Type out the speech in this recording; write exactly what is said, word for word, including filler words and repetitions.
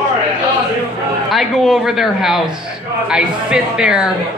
I go over their house. I sit there.